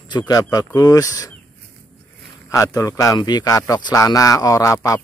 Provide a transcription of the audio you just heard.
Juga bagus. Adol klambi, kathok, celana ora.